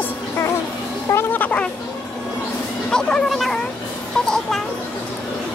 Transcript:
Oh, ayan. Mura lang yata ito ah. Ay, ito, mura lang oh. 38 lang.